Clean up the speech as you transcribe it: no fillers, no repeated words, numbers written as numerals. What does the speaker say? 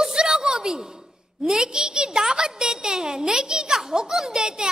दूसरों को भी नेकी की दावत देते हैं, नेकी का हुक्म देते हैं।